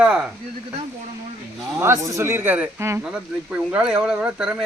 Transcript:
இதுக்கு தான் போடணும். மாஸ்டர் சொல்லியிருக்காரு. நல்லா இப்போ உங்களால எவ்வளவு எவ்வளவு திறமை.